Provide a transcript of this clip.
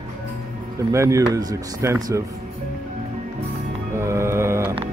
The menu is extensive.